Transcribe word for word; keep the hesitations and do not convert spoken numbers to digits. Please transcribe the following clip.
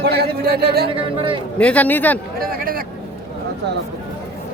নিয়ে যান, নিয়ে যান।